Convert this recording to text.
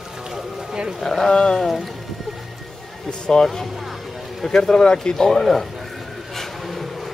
Ah, que sorte. Eu quero trabalhar aqui. Olha.